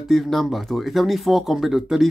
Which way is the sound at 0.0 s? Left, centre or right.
Centre.